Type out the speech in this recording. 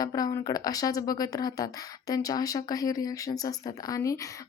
प्रतापरावांकडे अशाच बघत राहतात. त्यांच्या अशा काही रिॲक्शन्स असतात आणि.